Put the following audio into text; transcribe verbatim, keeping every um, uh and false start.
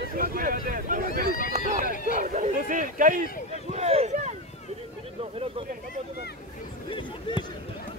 Posé, Caïs.